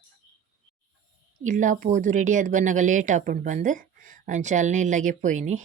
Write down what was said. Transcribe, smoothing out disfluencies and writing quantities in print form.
ಇಲ್ಲ ಪೋದು ರೆಡಿ ಆದ್ ಬನ್ನಗ ಲೇಟ್ ಆಪುಂಡು ಪಂದ್ ಅಂಚ ಅಲ್ನ ಇಲ್ಲಗೆ ಪೋಯಿನಿ.